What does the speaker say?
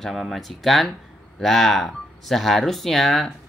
Sama majikan. Lah, seharusnya.